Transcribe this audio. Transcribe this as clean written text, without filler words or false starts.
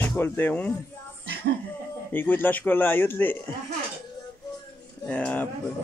Tlaxkol te on. Ikuitlaxkolayotli. Ya, pues.